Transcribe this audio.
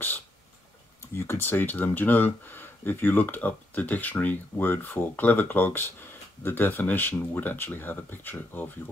You could say to them, do you know, if you looked up the dictionary word for clever clogs, the definition would actually have a picture of your